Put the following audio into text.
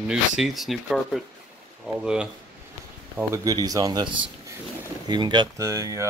New seats, new carpet, all the goodies on this. Even got the